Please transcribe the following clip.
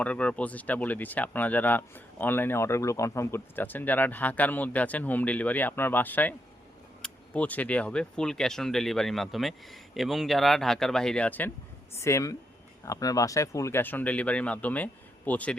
Order করার প্রসেসটা বলে দিচ্ছি। আপনারা যারা অনলাইনে অর্ডারগুলো কনফার্ম করতে চাচ্ছেন, যারা ঢাকার মধ্যে আছেন, হোম ডেলিভারি আপনার বাসায় পৌঁছে দেওয়া হবে full cash on ডেলিভারির মাধ্যমে। এবং যারা ঢাকার বাইরে আছেন, সেম আপনার বাসায় full cash on ডেলিভারির মাধ্যমে পৌঁছে।